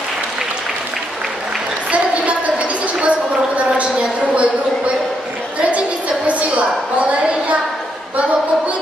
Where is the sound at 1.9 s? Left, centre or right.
Right.